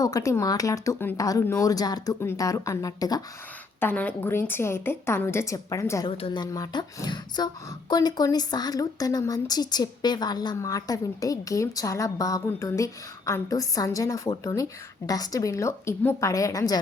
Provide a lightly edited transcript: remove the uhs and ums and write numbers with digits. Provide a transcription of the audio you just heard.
ఒకటి మాట్లాడుతూ ఉంటారు, నోరు జారుతూ ఉంటారు అన్నట్టుగా తన గురించి అయితే తనుజ చెప్పడం జరుగుతుందన్నమాట. సో కొన్నిసార్లు తన మంచి చెప్పే వాళ్ళ మాట వింటే గేమ్ చాలా బాగుంటుంది అంటూ సంజన ఫోటోని డస్ట్బిన్లో ఇమ్ము పడేయడం జరుగుతుంది.